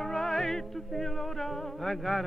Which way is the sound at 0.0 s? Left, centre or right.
Centre.